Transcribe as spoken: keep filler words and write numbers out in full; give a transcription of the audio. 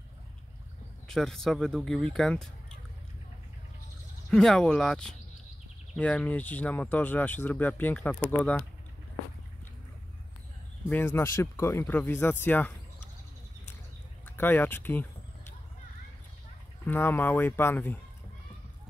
Czerwcowy długi weekend. Miało lać. Miałem jeździć na motorze, a się zrobiła piękna pogoda. Więc na szybko improwizacja kajaczki na małej Panwi.